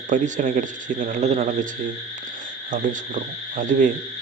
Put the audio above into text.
பரிசு எனக்கு கிடச்சிச்சு, இந்த நல்லது நடந்துச்சு அப்படின்னு சொல்கிறோம். அதுவே.